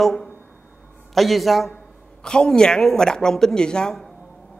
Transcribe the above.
Luôn. Tại vì sao? Không nhận mà đặt lòng tin gì sao?